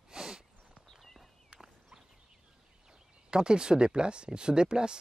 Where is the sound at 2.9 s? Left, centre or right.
Right.